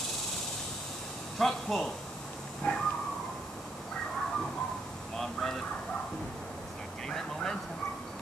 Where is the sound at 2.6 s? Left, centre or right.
Left.